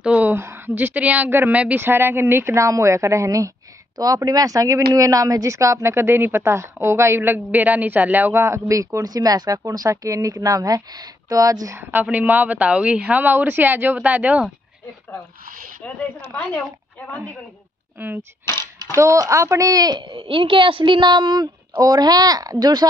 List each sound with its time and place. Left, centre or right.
0.0 s a sound: centre
0.3 s a woman's voice: right
8.4 s a woman's voice: right
11.7 s speech: right
17.9 s speech: right
18.6 s speech: right
21.7 s a woman's voice: right